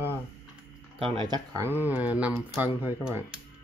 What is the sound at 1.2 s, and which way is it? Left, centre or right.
Speech, centre.